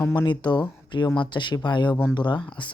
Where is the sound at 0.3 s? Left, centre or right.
Left.